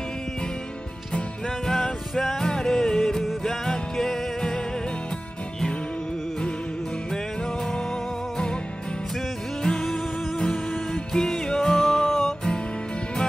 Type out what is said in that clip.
流されるだけ。夢の続きを。